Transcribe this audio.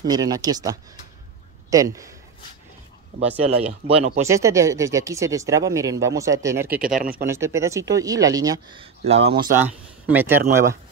Miren, aquí está. Ten. Vacíala ya. Bueno, pues este desde aquí se destraba. Miren, vamos a tener que quedarnos con este pedacito y la línea la vamos a meter nueva.